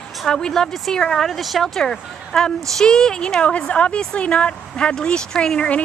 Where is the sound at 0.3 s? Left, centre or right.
Centre.